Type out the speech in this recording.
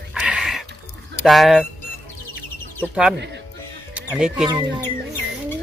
แต่ ทุกท่าน อันนี้กิน